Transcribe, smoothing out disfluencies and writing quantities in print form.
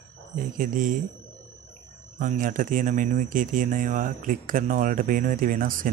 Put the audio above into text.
ඒකෙදි මං යට තියෙන මෙනු එකේ තියෙන ඒවා ක්ලික් කරනවා. ඔයාලට පේනවා ඇති වෙනස් වෙනවා.